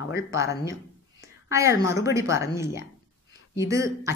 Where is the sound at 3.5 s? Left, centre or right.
Centre.